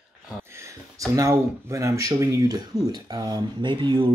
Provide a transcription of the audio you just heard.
So now when I'm showing you the hood, maybe you